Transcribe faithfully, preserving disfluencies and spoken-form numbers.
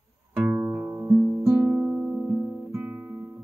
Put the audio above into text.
(no speech)